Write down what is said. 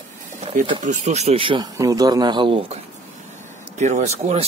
Это плюс то, что еще не ударная головка. Первая скорость.